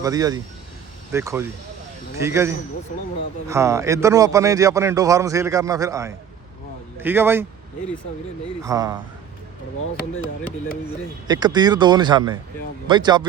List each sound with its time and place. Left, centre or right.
0.0 s a man's voice: centre
8.6 s a man's voice: centre
11.3 s a man's voice: centre